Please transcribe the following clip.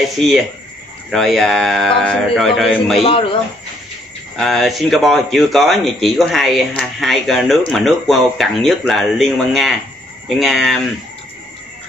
Malaysia, rồi rồi Mỹ. Được không? Singapore chưa có, nhưng chỉ có hai hai nước mà nước cần nhất là Liên bang Nga. Nhưng Nga.